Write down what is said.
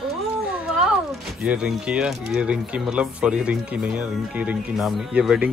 ये रिंकी है, ये रिंकी मतलब सॉरी रिंकी नहीं है, रिंकी रिंकी नाम नहीं। ये वेडिंग।